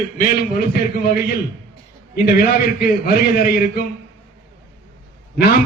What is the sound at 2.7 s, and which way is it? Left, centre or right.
A man's voice, left.